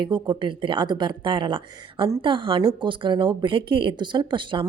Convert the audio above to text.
ಕೊಟ್ಟಿರ್ತೀರಿ, ಅದು ಬರ್ತಾ ಇರಲ್ಲ. ಅಂಥ ಹಣಕ್ಕೋಸ್ಕರ ನಾವು ಬೆಳಗ್ಗೆ ಎದ್ದು ಸ್ವಲ್ಪ ಶ್ರಮ.